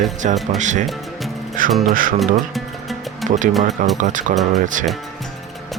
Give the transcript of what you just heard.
চারপাশে সুন্দর সুন্দর প্রতিমার কারুকাজ করা রয়েছে।